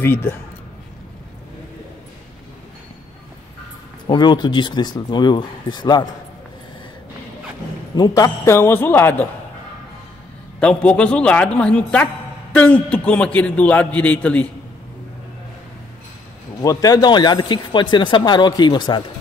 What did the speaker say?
Vida. Vamos ver outro disco desse, vamos ver desse lado. Não tá tão azulado, ó. Tá um pouco azulado, mas não tá tanto como aquele do lado direito ali. Vou até dar uma olhada o que que pode ser nessa maroca aí, moçada.